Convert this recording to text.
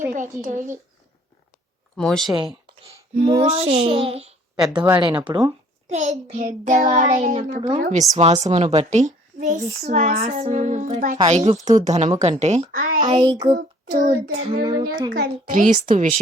పెట్టుడి. మోషే మోషే పెద్దవాడైనప్పుడు పెద్దవాడైనప్పుడు విశ్వాసమును బట్టి విశ్వాసమును బట్టి ఐగుప్తు ధనము కంటే ఐగుప్తు ధనము కంటే క్రీస్తు.